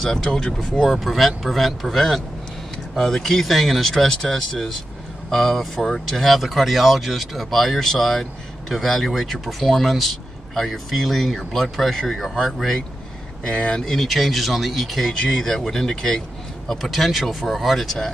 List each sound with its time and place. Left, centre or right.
0.0 s speech: centre
0.8 s speech: centre
13.5 s speech: centre
13.9 s speech: centre